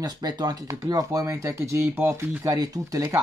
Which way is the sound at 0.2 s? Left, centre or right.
Right.